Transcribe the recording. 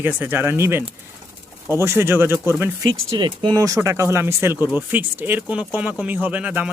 ঠিক আছে, যারা নিবেন অবশ্যই যোগাযোগ করবেন। ফিক্সড রেট 1500 টাকা হলে আমি সেল করব, ফিক্সড, এর কোনো কমাকমি হবে না, দাম।